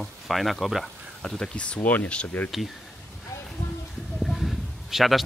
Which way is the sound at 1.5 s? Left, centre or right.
Left.